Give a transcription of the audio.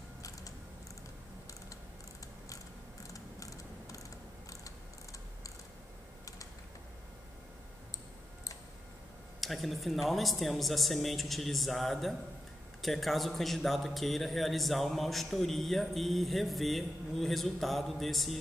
Aqui no final nós temos a semente utilizada, que é caso o candidato queira realizar uma auditoria e rever o resultado desse